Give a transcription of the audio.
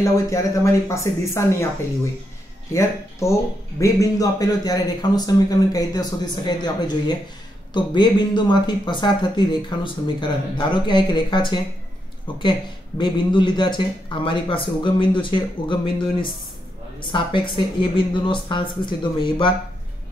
હોય ત્યારે તમારી પાસે દિશા નહીં આપેલી હોય, ક્લિયર? તો બે બિંદુ આપેલો ત્યારે રેખાનું સમીકરણ કઈ રીતે શોધી શકાય તે આપણે જોઈએ. તો બે બિંદુમાંથી પસાર થતી રેખાનું સમીકરણ, ધારો કે આ એક રેખા છે, ઓકે, બે બિંદુ લીધા છે, આ મારી પાસે ઉગમ બિંદુ છે, ઉગમ બિંદુની સાપેક્ષે એ બિંદુનો સ્થાન સદિશ લીધો મેં એ બાર.